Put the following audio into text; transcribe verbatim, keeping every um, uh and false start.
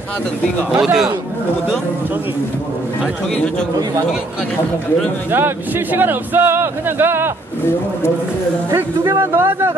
사 등 네가. 오 등. 오 등? 저기. 아니 저기 저쪽 저기까지. 그러면 야, 쉴 시간 없어. 그냥 가. 두 개만 더 하자.